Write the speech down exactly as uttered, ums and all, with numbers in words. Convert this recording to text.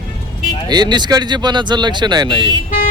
हे निष्काळजीपणाचं लक्षण आहे ना हे.